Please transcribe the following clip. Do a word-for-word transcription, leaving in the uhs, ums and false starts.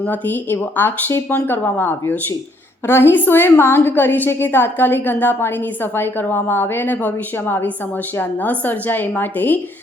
નથી એવો આક્ષેપ પણ કરવામાં આવ્યો છે. રહીશોએ માંગ કરી છે કે તાત્કાલિક ગંદા પાણીની સફાઈ કરવામાં આવે અને ભવિષ્યમાં આવી સમસ્યા ન સર્જાય એ માટે.